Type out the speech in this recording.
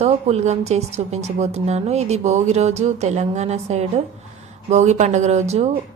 పులగం చేసి చూపించబోతున్నాను. ఇది భోగి రోజు, తెలంగాణ సైడ్ భోగి పండుగ రోజు.